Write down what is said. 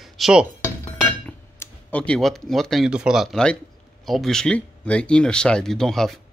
So, okay, what can you do for that, right? Obviously, the inner side, you don't have.